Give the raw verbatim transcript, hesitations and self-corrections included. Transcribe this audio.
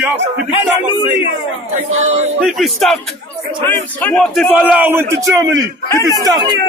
He'd be stuck. He'd be stuck. What if Allah went to Germany? He'd be stuck.